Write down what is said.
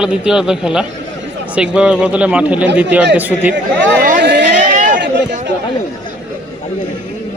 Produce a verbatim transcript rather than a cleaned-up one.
দ্বিতীয় অর্ধ খেলা। শেখ বাবার বদলে মাঠে এলেন দ্বিতীয় অর্ধে সুদীপ।